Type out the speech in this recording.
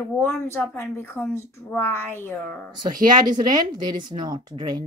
Warms up and becomes drier. So here is rain, there is not rain.